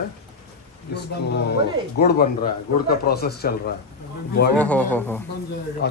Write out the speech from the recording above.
इसको गुड़ बन रहा है, गुड़ का प्रोसेस चल रहा है। ओ हो हो हो।